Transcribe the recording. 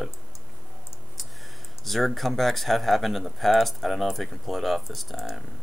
Zerg comebacks have happened in the past. I don't know if he can pull it off this time.